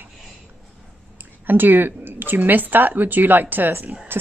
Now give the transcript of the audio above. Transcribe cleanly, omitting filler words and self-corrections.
And do you miss that? Would you like to